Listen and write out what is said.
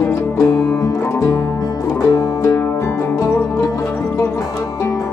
(no speech)